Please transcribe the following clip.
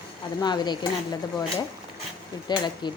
അത് മാവിലേക്ക് നല്ലതുപോലെ ഇട്ട് ഇളക്കിയിട്ട്.